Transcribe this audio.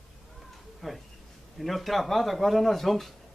Aí, pneu travado, agora nós vamos.